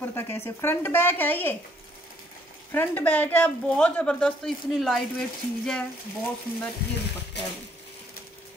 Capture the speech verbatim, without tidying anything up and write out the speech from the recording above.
ऊपर तक ऐसे फ्रंट बैक है, ये फ्रंट बैक है, बहुत ज़बरदस्त, इतनी लाइट वेट चीज़ है, बहुत सुंदर। ये दुपट्टा है।